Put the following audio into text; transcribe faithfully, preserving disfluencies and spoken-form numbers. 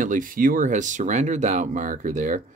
Fewer has surrendered that marker there.